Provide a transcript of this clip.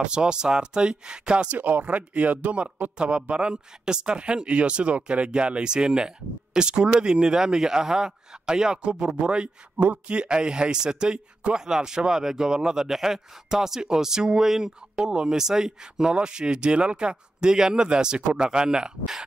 Soo saartay, kaasi oo rag iyo dumar u tababaran isqarxin iyo sidoo kale gaalaysiin. Iskuulladii nidaamiga ahaa ayaa ku burburay dhulkii ay haysatay kooxda Al-Shabaab ee gobolada dhexe, taasi oo si weyn u lumisay noloshii jiilalka deegaanadaasi ku dhaqan.